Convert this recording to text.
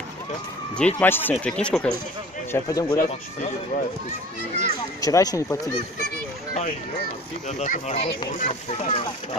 9 матчей сегодня, прикинь, сколько. Сейчас пойдем гулять. Вчера еще не платили. Я даже на работу.